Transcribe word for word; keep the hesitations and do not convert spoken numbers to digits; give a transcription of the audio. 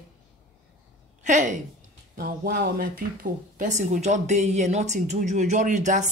Hey, na wow, my people. Person go just dey here, nothing do you, just reach that.